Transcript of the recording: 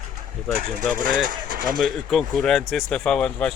Tutaj dzień dobry. Mamy konkurencję z TVN.